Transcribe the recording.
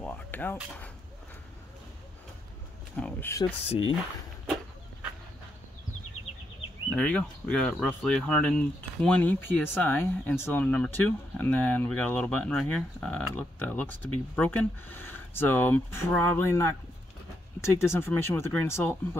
Walk out. Now we should see. There you go. We got roughly 120 PSI in cylinder number 2, and then we got a little button right here. Look, that looks to be broken. So I'm probably not take this information with a grain of salt, but.